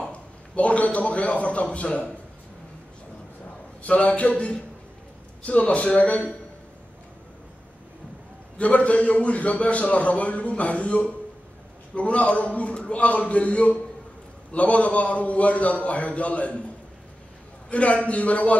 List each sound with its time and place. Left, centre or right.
0.0 s a man's voice: left
3.8 s a man's voice: left
8.5 s a man's voice: left